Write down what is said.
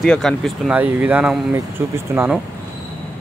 కనిపిస్తున్నాయి. ఈ విధానం మీకు చూపిస్తున్నాను.